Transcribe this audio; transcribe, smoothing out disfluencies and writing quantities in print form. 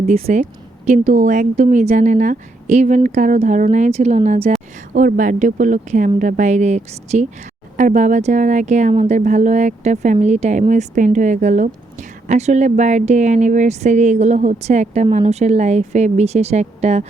দিছে, কিন্তু ও একদমই জানে না। ইভেন কারো ধারণাই ছিল না যে ওর বার্থডে উপলক্ষে আমরা বাইরে এসেছি। আর বাবা যাওয়ার আগে আমাদের ভালো একটা ফ্যামিলি টাইমও স্পেন্ড হয়ে গেল। আসলে বার্থডে, অ্যানিভার্সারি এগুলো হচ্ছে একটা মানুষের লাইফে বিশেষ একটা।